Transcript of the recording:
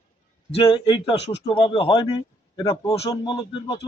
যে এইটা সুষ্ঠুভাবে হয়নি, এটা প্রহসনমূলক নির্বাচন।